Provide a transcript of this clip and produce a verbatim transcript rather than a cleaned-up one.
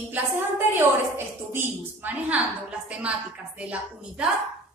En clases anteriores estuvimos manejando las temáticas de la unidad.